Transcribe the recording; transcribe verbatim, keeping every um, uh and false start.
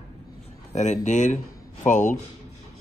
that it did fold.